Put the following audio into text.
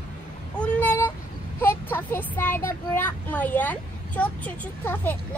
Onları hep kafeslerde bırakmayın. Çok küçük kafesler.